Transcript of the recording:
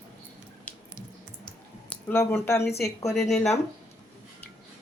লবণটা আমি চেক করে নিলাম।